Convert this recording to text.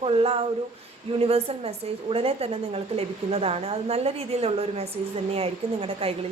ആ ഒരു universal message ഉടനെ തന്നെ നിങ്ങൾക്ക് ലഭിക്കുന്നതാണ്. അത് നല്ല രീതിയിലുള്ള ഒരു മെസ്സേജ് തന്നെയായിരിക്കും നിങ്ങളുടെ കൈകളിൽ.